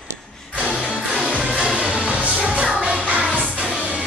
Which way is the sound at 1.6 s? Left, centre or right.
Right.